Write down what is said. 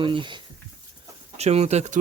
U nich. Czemu tak tu?